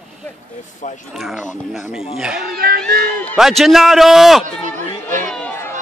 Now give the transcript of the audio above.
Madonna mia. Vai Gennaro!